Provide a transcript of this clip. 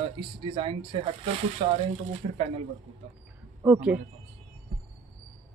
इस डिज़ाइन से हटकर कुछ चाह रहे हैं तो वो फिर पैनल वर्क होता है। ओके। हमारे पास।